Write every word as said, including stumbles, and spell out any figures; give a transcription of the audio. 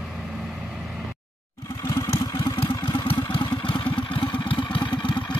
(no speech)